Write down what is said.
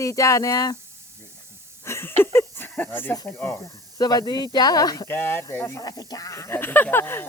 ดีจ้าเนี่ย สวัสดีอ๋อ สวัสดีจ้า สวัสดีครับสวัสดีครับสวัสดีครับ.